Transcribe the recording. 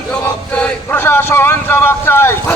প্রশাসন জবাব চাই।